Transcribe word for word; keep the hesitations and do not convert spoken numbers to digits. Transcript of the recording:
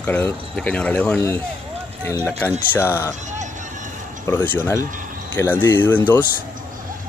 De Cañaveralejo en, en la cancha profesional, que la han dividido en dos.